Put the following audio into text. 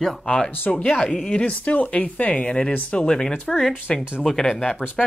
Yeah. So yeah, it is still a thing, and it is still living, and it's very interesting to look at it in that perspective.